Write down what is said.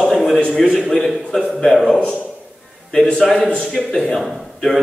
With his music leader Cliff Barrows, they decided to skip the hymn during